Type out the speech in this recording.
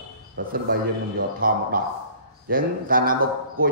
ប្រសិនបើយើងមិនយកធម៌មកដោះ។ អញ្ចឹងកាលណាបើគួយ។